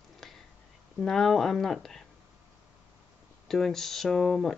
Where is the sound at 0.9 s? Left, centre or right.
Centre.